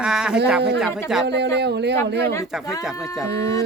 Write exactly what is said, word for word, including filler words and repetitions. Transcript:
ให้จับให้จับให้จับ เร็วเร็วเร็วเร็ว ให้จับให้จับให้จับ เออ